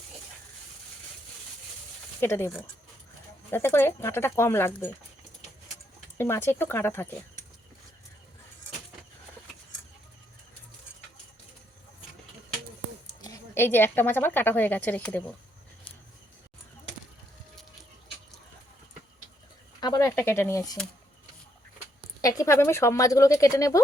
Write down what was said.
কেটে দেব, যাতে করে কাঁটাটা কম লাগবে। এই মাছে একটু কাঁটা থাকে। এই যে একটা মাছ আমার কাটা হয়ে গেছে, রেখে দেব। আবারও একটা কেটে নিয়েছি। একইভাবে আমি সব মাছগুলোকে কেটে নেব।